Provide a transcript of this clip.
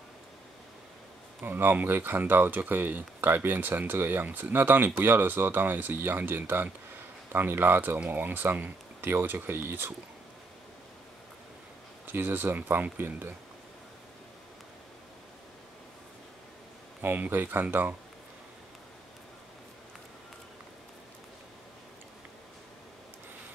那我们可以看到就可以改变成这个样子。那当你不要的时候，当然也是一样，很简单。当你拉着，我们往上丢就可以移除，其实是很方便的。我们可以看到。